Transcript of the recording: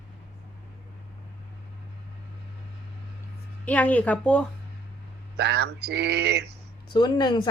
อีหยังอีกค่ะปู่ 34 01